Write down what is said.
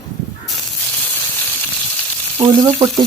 ഉലുവ പൊട്ടി.